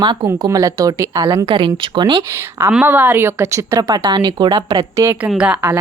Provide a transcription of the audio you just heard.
కుంకుమలతోటి అలంకరించుకొని అమ్మవారి యొక్క చిత్రపటాన్ని కూడా ప్రత్యేకంగా.